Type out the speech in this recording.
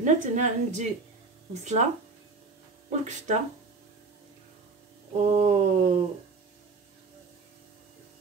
البنات هنا عندي بصله والكفته.